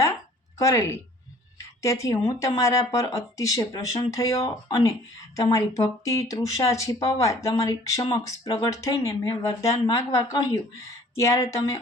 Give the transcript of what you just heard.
કરેલી. તેથી હું તમારા પર અતિશય પ્રસન્ન થયો અને તમારી ભક્તિ તૃષા છીપાવવા તમારી સમક્ષ પ્રગટ થઈને મેં વરદાન માગવા કહ્યું ત્યારે તમે.